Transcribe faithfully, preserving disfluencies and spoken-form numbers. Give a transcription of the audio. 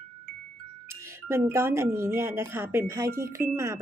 เงินก้อนอันนี้เนี่ยนะคะเป็นไพ่ที่ขึ้นมา